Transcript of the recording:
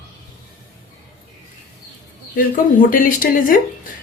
এরকম হোটেল স্টাইলে যে।